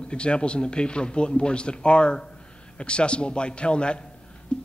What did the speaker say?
Examples in the paper of bulletin boards that are accessible by Telnet.